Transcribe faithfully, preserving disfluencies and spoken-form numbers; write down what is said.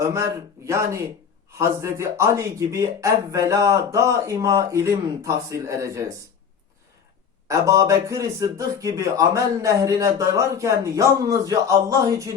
Ömer yani Hazreti Ali gibi evvela daima ilim tahsil edeceğiz. Ebu Bekir Sıddık gibi amel nehrine dalarken yalnızca Allah için.